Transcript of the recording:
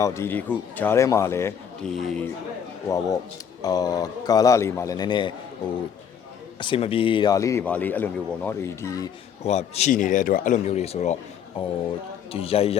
နောက်ဒီခုကြားထဲမှာလည်းဒီဟိုပါပေါ့အာကာလလေးမှာလည်းနည်းနည်းဟိုအဆင်မပြေတာလေးတွေပါလေးအဲ့လိုမျိုးပေါ့နော်ဒီဟိုဟာရှိနေတဲ့အတွက်အဲ့လိုမျိုးတွေဆိုတော့ဟိုဒီရိုက်